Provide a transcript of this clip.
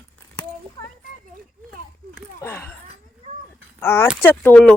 আচ্ছা তোলো।